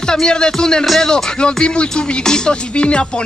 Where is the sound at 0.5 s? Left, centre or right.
Left.